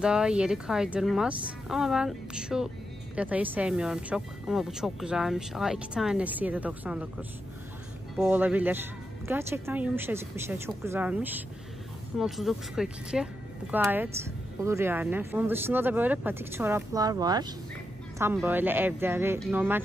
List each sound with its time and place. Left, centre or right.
0.0 s speech: centre